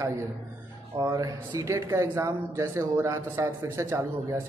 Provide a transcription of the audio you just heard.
और सीटेट का एग्ज़ाम जैसे हो रहा था शायद फिर से चालू हो गया।